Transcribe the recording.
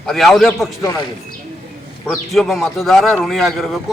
ಅದು ಯಾವುದೇ ಪಕ್ಷದವನಾಗಿರಲಿ, ಪ್ರತಿಯೊಬ್ಬ ಮತದಾರ ಋಣಿಯಾಗಿರಬೇಕು.